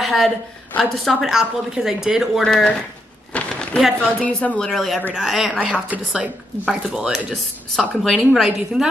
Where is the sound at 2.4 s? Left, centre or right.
Centre.